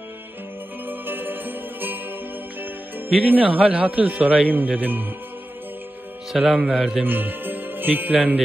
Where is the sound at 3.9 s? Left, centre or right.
Right.